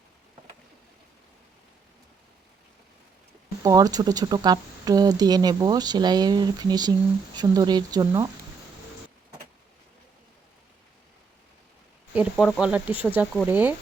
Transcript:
পর ছোট ছোট কাট দিয়ে নেব সেলাইয়ের ফিনিশিং সুন্দরের জন্য। এরপর কলারটি সোজা করে।